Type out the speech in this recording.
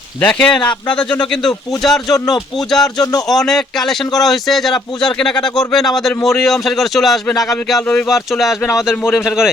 দেখেন আপনাদের জন্য কিন্তু পূজার জন্য অনেক কালেকশন করা হয়েছে। যারা পূজার কেনাকাটা করবেন আমাদের মরিয়ম শাড়ি ঘরে চলে আসবেন। আগামীকাল রবিবার চলে আসবেন আমাদের মরিয়ম শাড়ি ঘরে।